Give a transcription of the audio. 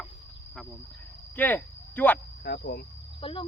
ครับผม เก้จวด ครับผม ปลง